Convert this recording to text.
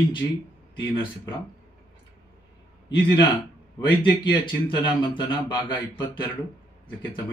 G T Narasipura. ಈ ದಿನ ವೈದ್ಯಕೀಯ ಚಿಂತನ ಮಂಥನ ಭಾಗ 22. ಇದಕ್ಕೆ ತಮಗೆ.